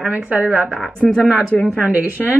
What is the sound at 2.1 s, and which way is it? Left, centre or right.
Speech, right.